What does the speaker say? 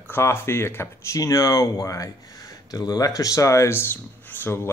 Coffee, a cappuccino, I did a little exercise, so